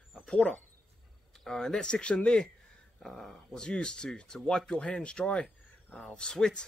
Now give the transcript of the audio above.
Pora. And that section there was used to wipe your hands dry of sweat.